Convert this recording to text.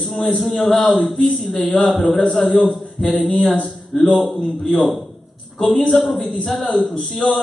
Es un llamado difícil de llevar, pero gracias a Dios Jeremías lo cumplió. Comienza a profetizar la destrucción.